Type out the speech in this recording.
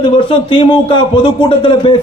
வருஷம் திமுக பொதுக்கூட்டத்தில்.